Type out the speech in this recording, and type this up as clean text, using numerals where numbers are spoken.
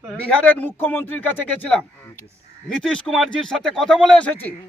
বিহারের মুখ্যমন্ত্রীর কাছে গেছিলাম, নীতিশ কুমারজির সাথে কথা বলে এসেছি।